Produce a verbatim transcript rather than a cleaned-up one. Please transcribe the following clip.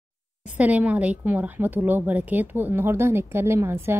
السلام عليكم ورحمة الله وبركاته. النهاردة هنتكلم عن سعر.